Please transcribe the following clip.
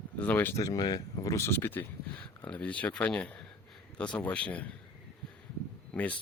Znowu jesteśmy w Russo Spiti, ale widzicie, jak fajnie. To są właśnie miejsca.